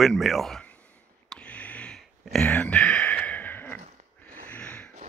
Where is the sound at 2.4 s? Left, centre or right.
Centre.